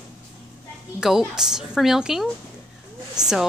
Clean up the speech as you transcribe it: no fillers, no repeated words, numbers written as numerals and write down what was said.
Goats for milking. So.